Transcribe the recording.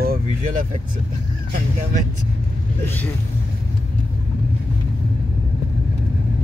Visual effects.